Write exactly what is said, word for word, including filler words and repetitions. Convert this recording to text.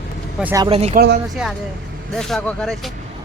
પછી આપણે નીકળવાનું છે. આજે દસ વાગવા કરે છે.